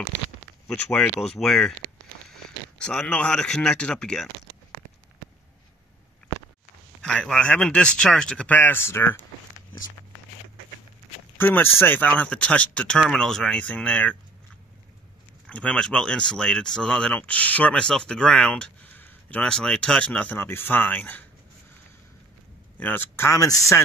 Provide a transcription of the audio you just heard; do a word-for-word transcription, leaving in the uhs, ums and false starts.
Which wire goes where, so I know how to connect it up again. Alright, well, I haven't discharged the capacitor. It's pretty much safe. I don't have to touch the terminals or anything there. They're pretty much well insulated, so as long as I don't short myself to the ground, I don't accidentally touch nothing, I'll be fine. You know, it's common sense.